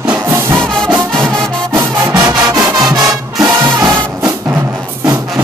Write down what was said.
(no speech)